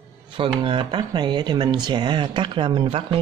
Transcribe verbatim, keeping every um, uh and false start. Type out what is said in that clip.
Phần tắc này thì mình sẽ cắt ra mình vắt lấy.